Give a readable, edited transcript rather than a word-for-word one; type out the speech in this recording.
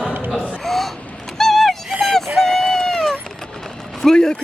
아, 이게 나왔어! 뭐야?